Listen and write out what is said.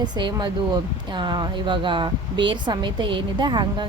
Same ಅದು ಇವಾಗ ಬೇರ್ ಸಮೇತ ಏನಿದೆ ಹಂಗಂಗೆ.